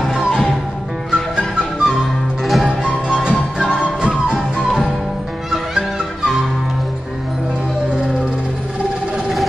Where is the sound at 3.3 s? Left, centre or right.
Centre.